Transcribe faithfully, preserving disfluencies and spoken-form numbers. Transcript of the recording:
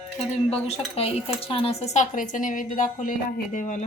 तर तुम्ही बघू शकता, इथं छान असं साखरेचं नैवेद्य दाखवलेलं आहे देवाला.